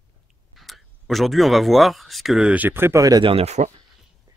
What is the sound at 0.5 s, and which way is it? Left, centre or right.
Speech, centre.